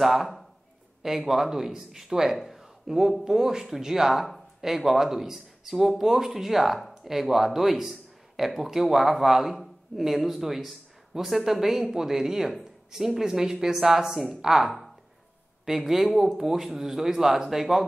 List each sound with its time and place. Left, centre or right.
0.0 s a woman's voice: centre